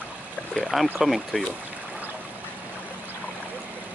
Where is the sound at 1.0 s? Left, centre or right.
Centre.